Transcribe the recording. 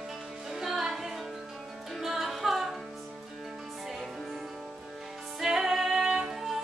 Put my head in my heart and save me, save.